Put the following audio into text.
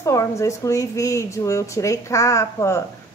Formas. Eu excluí vídeo, eu tirei capa.